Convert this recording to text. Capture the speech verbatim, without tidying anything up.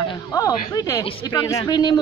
Oh, pwede. Ipang-spray nimo.